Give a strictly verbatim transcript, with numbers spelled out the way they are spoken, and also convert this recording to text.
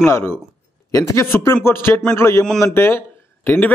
ఇంతకీ సుప్రీంకోర్టు స్టేట్మెంట్లో ఏముందంటే, రెండు.